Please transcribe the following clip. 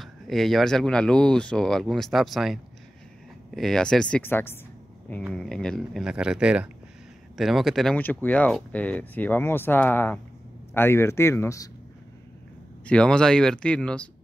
Llevarse alguna luz o algún stop sign, hacer zigzags en la carretera. Tenemos que tener mucho cuidado. Si vamos a divertirnos,